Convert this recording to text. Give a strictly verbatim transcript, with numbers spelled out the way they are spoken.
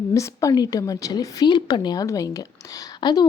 Miss பண்ணிட்டோம்னு சொல்லி feel பண்ணியாவது வைங்க. அது.